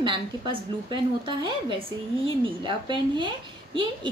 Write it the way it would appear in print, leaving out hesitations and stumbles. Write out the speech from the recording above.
Ma'am के पास blue pen होता है, वैसे ही ये नीला पेन है। ये।